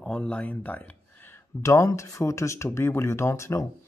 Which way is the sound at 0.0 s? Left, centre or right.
Centre.